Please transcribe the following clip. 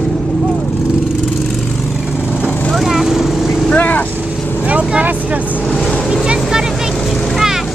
Oh, Dad. We crashed! Now passed us. We just got a big crash.